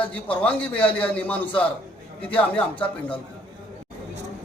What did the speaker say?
जी परवानगी मिळाली आहे नियमानुसार, तिथे आम्ही आमचा पेंडाल करू.